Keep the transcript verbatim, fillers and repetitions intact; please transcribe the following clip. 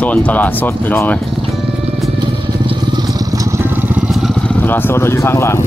โซนตลาดสดพี่น้องเลย ตลาดสดเราอยู่ข้างหลัง